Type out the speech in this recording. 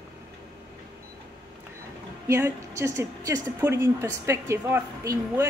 You know, just to put it in perspective, I've been working.